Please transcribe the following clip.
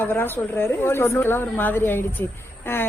அவரா சொல்றாரு. சொன்னெல்லாம் ஒரு மாதிரி ஆயிடுச்சு.